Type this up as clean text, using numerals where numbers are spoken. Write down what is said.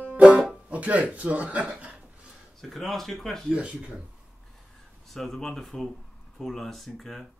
Okay, so. So can I ask you a question? Yes, you can. So the wonderful Paul Lyons Sinclair.